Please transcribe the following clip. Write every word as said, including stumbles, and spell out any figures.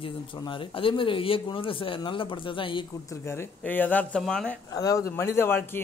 சொன்னார். அதே மாதிரி இயக்குனர் நல்ல படத்தை தான் இயக்கி கொடுத்துருக்காரு. யதார்த்தமான, அதாவது மனித வாழ்க்கையை.